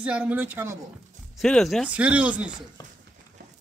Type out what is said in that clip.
8,5 million kami bor. Серьезно? Серьезный si.